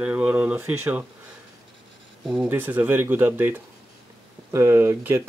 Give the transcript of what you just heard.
Voron Official. This is a very good update. Get